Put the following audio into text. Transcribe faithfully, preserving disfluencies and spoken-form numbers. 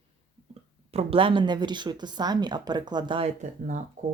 Проблеми не вирішуєте самі, а перекладаєте на когось.